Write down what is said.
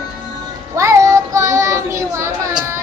Wal qalami wa ma.